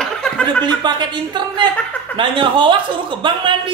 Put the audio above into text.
Udah beli paket internet, nanya hoax suruh ke Bank Mandiri.